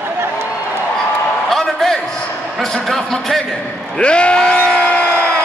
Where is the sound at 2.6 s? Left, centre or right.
Centre.